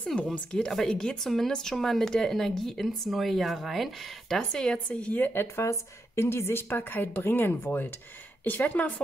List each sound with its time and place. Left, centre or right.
0.0 s speech: centre